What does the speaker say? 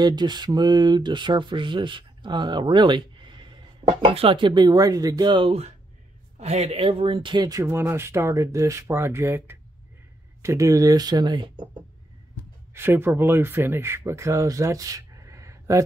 Edges smooth, the surfaces, really looks like it'd be ready to go. I had every intention when I started this project to do this in a Superblue finish, because that's